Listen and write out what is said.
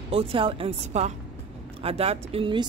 Hotel and Spa. À date, une nuit.